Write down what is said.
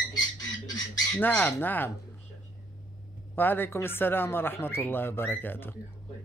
نعم نعم، وعليكم السلام ورحمة الله وبركاته.